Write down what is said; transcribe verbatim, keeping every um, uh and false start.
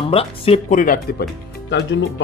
আমরা সেভ করে রাখতে পারি। তার জন্য।